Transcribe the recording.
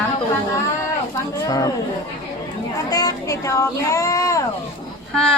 3 ตัว ครับ ตั้งแต่เด็กจะออกแล้ว 5